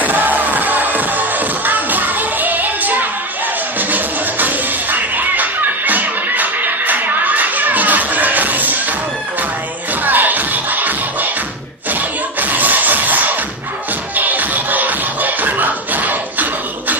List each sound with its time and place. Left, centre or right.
0.0 s music: right
10.0 s music: right